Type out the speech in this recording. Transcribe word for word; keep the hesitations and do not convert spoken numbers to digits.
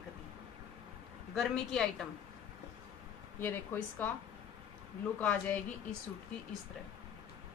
गर्मी की आइटम। ये देखो इसका लुक आ जाएगी इस सूट की इस तरह।